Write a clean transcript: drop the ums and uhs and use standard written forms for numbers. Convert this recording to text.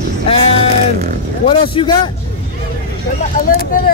And what else you got? A little bit.